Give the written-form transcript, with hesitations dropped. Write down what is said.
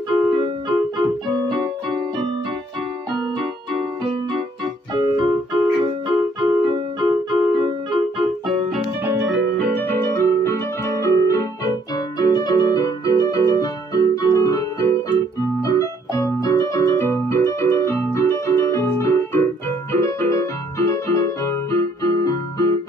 (no speech)